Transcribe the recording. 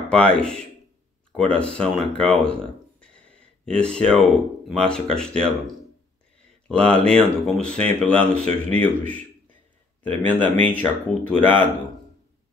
Paz, coração na causa. Esse é o Márcio Castelo. Lá lendo, como sempre, lá nos seus livros, tremendamente aculturado.